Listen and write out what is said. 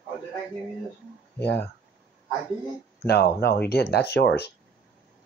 Oh, did I give you this one? Yeah. I did? No, you didn't. That's yours.